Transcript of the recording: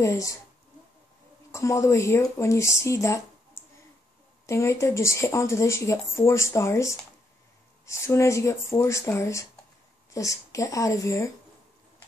Is come all the way here. When you see that thing right there, just hit onto this. You get 4 stars. As soon as you get 4 stars, just get out of here.